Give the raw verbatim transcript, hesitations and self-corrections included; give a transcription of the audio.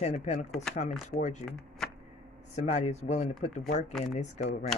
Ten of Pentacles coming towards you. Somebody is willing to put the work in this go around.